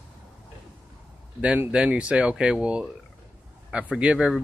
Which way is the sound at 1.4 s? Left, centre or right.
Centre.